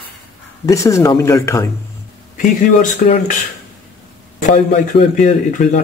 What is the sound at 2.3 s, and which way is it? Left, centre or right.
A man's voice, left.